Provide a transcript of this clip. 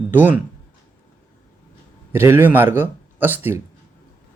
दोन रेल्वे मार्ग असतील.